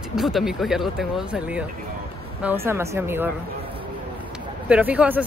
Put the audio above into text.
Puta, mi collar lo tengo salido. Me gusta demasiado mi gorro. Pero fijo, vas a